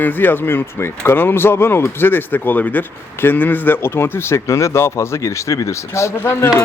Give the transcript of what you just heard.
Yazmayı unutmayın. Kanalımıza abone olup bize destek olabilir. Kendinizi de otomotiv sektöründe daha fazla geliştirebilirsiniz. Çarpıtan ne?